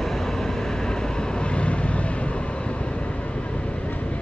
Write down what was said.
(no speech)